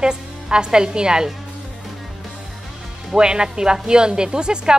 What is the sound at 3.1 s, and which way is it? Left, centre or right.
Speech, centre.